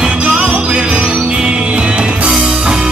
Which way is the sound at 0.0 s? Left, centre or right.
Right.